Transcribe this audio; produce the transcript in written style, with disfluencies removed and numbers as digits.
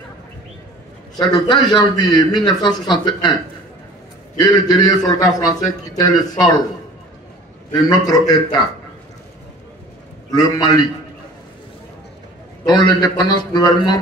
C'est le 20 janvier 1961 que le dernier soldat français quittait le sol de notre État, le Mali, dont l'indépendance nouvellement.